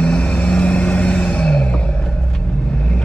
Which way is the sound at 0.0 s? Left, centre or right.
Left.